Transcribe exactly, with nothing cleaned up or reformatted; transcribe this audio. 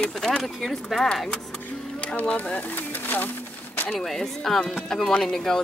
But they have the cutest bags. I love it. So, anyways, um, I've been wanting to go.